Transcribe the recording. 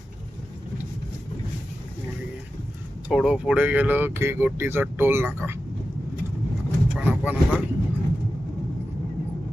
आणि थोडं पुढे गेलं की गोटीचा टोल नाका. पण आपण आता.